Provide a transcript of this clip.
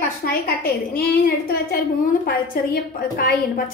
കഷ്ണമായി cut ചെയ്ത് ഇനി ഞാൻ എടുത്ത് വെച്ചാൽ 3 ചെറിയ കായുണ്ട്.